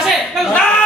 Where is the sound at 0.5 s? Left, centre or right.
Centre.